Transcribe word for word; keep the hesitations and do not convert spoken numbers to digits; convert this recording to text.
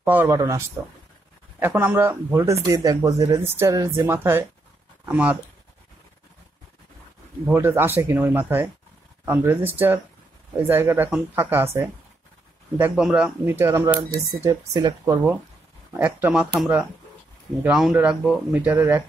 Power button আসতো। এখন আমরা ভোল্টেজ দিয়ে দেখব যে রেজিস্টারের যে মাথায় আমার ভোল্টেজ আসে কিনা ওই মাথায়, কারণ রেজিস্টার ওই জায়গাটা এখন ফাঁকা আছে। দেখবো আমরা মিটার, আমরা ডিসি টেপ সিলেক্ট করব, একটা মাথা আমরা গ্রাউন্ডে রাখবো, মিটারের এক।